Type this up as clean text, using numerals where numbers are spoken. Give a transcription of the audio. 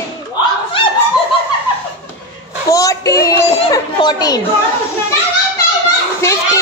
14, 14, 15.